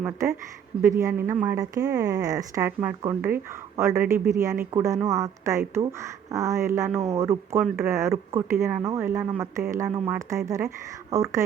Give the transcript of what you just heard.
ಮತ್ತು ಬಿರಿಯಾನಿನ ಮಾಡೋಕ್ಕೆ ಸ್ಟಾರ್ಟ್ ಮಾಡ್ಕೊಂಡ್ರಿ. ಆಲ್ರೆಡಿ ಬಿರಿಯಾನಿ ಕೂಡ ಆಗ್ತಾಯಿತ್ತು. ಎಲ್ಲನೂ ರುಬ್ಕೊಟ್ಟಿದ್ದೆ ನಾನು ಎಲ್ಲನೂ, ಮತ್ತೆ ಎಲ್ಲನೂ ಮಾಡ್ತಾಯಿದ್ದಾರೆ ಅವ್ರ ಕೈ.